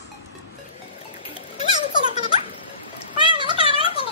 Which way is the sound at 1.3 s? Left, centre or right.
Left.